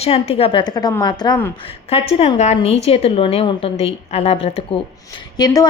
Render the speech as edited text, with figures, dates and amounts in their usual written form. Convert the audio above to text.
శాంతిగా బ్రతకడం మాత్రం ఖచ్చితంగా నీ చేతుల్లోనే ఉంటుంది. అలా బ్రతుకు.